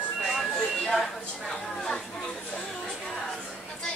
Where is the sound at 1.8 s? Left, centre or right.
Centre.